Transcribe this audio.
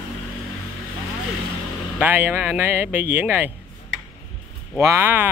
Đây anh ấy biểu diễn đây. Wow.